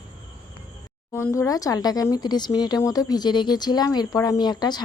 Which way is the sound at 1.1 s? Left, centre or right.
Centre.